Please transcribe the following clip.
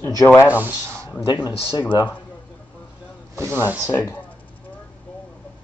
Joe Adams. I'm digging his sig, though. Digging that sig.